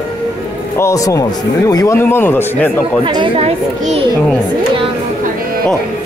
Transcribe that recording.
ああ、そうなんですね。でも岩沼のだしね、なんか。カレー大好き。うん。カレー。あ。